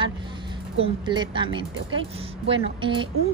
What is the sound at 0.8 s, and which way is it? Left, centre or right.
Speech, centre.